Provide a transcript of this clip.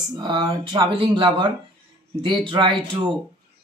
Traveling lover, they try to.